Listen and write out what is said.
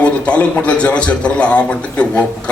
ಒಂದು ತಾಲೂಕು ಮಟ್ಟದಲ್ಲಿ ಜನ ಸೇರ್ತಾರಲ್ಲ, ಆ ಮಟ್ಟಕ್ಕೆ.